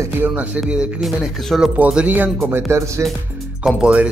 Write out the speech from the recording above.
Investigar una serie de crímenes que solo podrían cometerse con poderes.